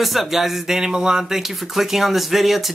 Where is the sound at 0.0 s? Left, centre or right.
Centre.